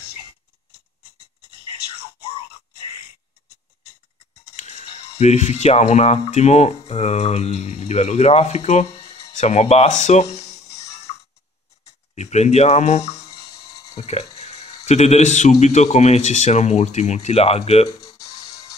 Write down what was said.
Verifichiamo un attimo il livello grafico, siamo a basso, riprendiamo, ok, potete vedere subito come ci siano molti molti lag.